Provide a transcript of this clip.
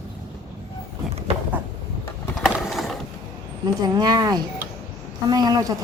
เนี่ยตัด มันจะง่าย ถ้าไม่งั้นเราจะ